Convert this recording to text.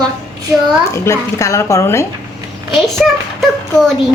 এগুলো কি কালার করো নাই? এইসব তো করি।